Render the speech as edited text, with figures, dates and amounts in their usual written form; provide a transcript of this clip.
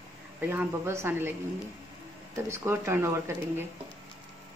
और यहाँ बबल्स आने लगेंगे, तब इसको टर्न ओवर करेंगे।